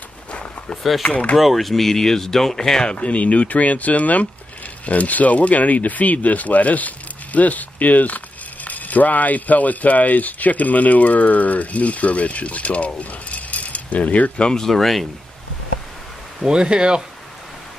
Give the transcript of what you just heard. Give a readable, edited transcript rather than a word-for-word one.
Professional growers' medias don't have any nutrients in them, and so we're going to need to feed this lettuce. This is dry pelletized chicken manure, NutriRich it's called. And here comes the rain. Well,